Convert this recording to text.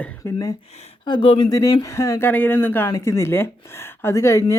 പിന്നെ ഗോവിന്ദിനെയും കനകനെയൊന്നും കാണിക്കുന്നില്ലേ. അത് കഴിഞ്ഞ്.